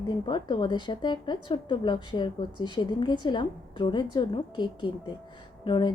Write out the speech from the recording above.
দিন পর তোমাদের সাথে একটা ছোট্ট ব্লগ শেয়ার করছি। সেদিন গেছিলাম দ্রোণের জন্য কেক কিনতে। দ্রোণের।